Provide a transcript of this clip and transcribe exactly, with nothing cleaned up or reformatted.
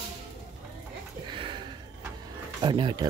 Oh, no, it doesn't.